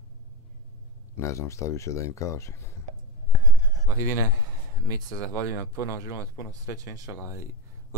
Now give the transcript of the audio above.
Ne znam šta više da im kažem. Vahidine, mi ti se zahvaljujemo puno, želimo ti puno sreće, inšala, i